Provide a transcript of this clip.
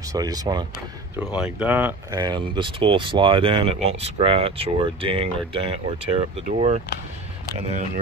So you just want to do it like that, and this tool will slide in. It won't scratch or ding or dent or tear up the door. And then